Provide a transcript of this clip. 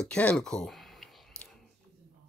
Mechanical.